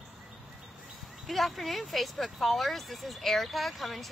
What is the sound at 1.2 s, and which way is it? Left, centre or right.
Speech, centre.